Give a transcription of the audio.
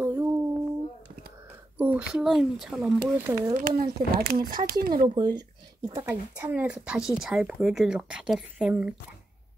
오, 슬라임이 잘 안 보여서 여러분한테 나중에 사진으로 이따가 이 채널에서 다시 잘 보여주도록 하겠습니다.